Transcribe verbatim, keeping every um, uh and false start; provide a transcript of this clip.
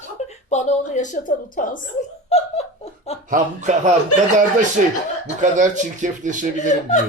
Bana onu yaşatan utansın. Ha bu, ha, bu kadar da şey, bu kadar çirkefleşebilirim diyor.